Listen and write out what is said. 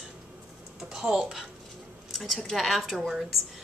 The pulp, I took that afterwards.